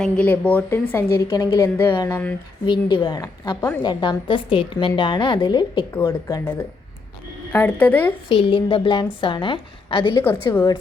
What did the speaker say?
ബോട്ടിന് സഞ്ചരിക്കണമെങ്കിൽ എന്ത് വേണം? വിൻഡ് വേണം. അപ്പം രണ്ടാമത്തെ സ്റ്റേറ്റ്മെന്റ് ആണ് അതിൽ ടിക്ക് കൊടുക്കേണ്ടത്. അടുത്തത് fill in the blanks ആണ്. അതിൽ കുറച്ച് വേർഡ്സ്.